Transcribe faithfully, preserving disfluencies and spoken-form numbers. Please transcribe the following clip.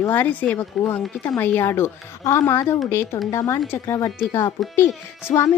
శ్రీవారి సేవకు అంకితమయ్యాడు. ఆ మాధవుడే తొండమాన్ చక్రవర్తిగా పుట్టి స్వామి.